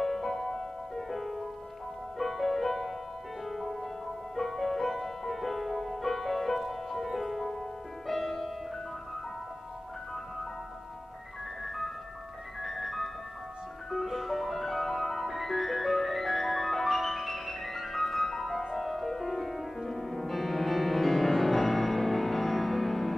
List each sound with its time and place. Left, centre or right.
0.0 s music: centre
11.6 s music: centre